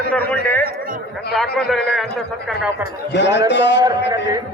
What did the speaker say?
मुंडे यांचं आगमन झालेलं आहे, यांचा सत्कार गावकर. यानंतर.